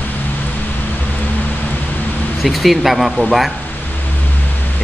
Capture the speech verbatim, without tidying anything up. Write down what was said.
sixteen, tama po ba?